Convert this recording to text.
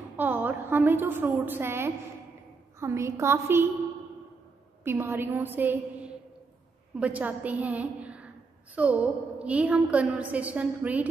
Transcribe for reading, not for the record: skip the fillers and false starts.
और हमें जो फ्रूट्स हैं हमें काफ़ी बीमारियों से बचाते हैं। सो ये हम कन्वर्सेशन रीड।